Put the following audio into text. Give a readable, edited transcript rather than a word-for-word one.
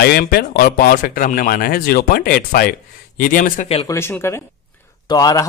Ampere और power factor हमने माना है 0.85। यदि हम इसका कैलकुलेशन करें तो आ रहा।